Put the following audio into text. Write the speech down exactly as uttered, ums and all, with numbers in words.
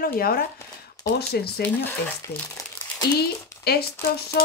Y ahora os enseño este. Y estos son